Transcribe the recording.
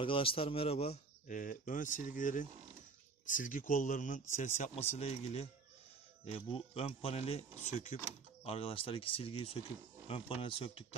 Arkadaşlar merhaba. Ön silgilerin silgi kollarının ses yapmasıyla ilgili bu ön paneli söküp arkadaşlar, iki silgiyi söküp ön paneli söktükten